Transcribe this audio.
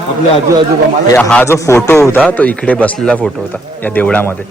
आपले आजी आजोबा. हा जो फोटो होता तो इकडे बसलेला फोटो होता या देवळामध्ये.